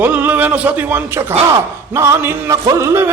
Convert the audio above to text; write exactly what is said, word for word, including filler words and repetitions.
ಕೊಲ್ಲುವೆನು ಸತಿ ವಂಚಕ, ನಾ ನಿನ್ನ ಕೊಲ್ಲುವೆ.